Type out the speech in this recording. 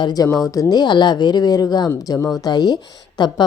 జమ అవుతుంది. అలా వేరువేరుగా జమ అవుతాయి తప్ప.